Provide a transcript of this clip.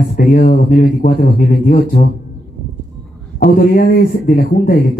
Periodo 2024-2028, autoridades de la Junta Electoral.